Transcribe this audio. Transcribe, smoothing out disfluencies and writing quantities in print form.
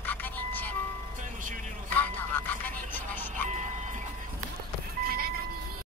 確認中。カードを確認しました。体にいい。